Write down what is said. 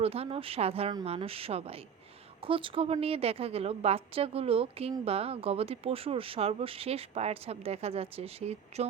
প্রধান ও সাধারণ মানুষ সবাই। খোঁজ খবর নিয়ে দেখা গেল বাচ্চাগুলো কিংবা গবাদি পশুর সর্বশেষ পায়ের ছাপ দেখা যাচ্ছে সেই।